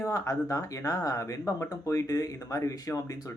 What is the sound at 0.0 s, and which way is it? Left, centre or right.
Speech, left.